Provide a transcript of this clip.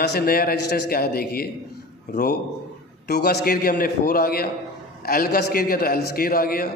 यहाँ से नया रेजिस्टेंस क्या है देखिए, रो 2 का स्केयर किया हमने 4 आ गया, एल का स्केयर किया तो एल स्केयर आ गया।